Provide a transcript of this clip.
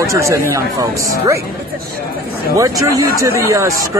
Vultures and Neon Folks. Great. What drew you to the script?